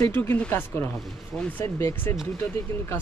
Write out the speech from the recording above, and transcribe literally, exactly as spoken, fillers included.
সাইডেও কিন্তু কাজ করা হবে, front side back side দুটাতেই কিন্তু কাজ।